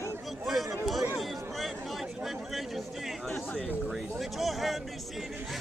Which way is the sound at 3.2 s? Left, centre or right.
Centre.